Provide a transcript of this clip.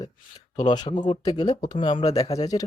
তো লসাগু করতে গেলে প্রথমে আমরা দেখা যায় যে এটা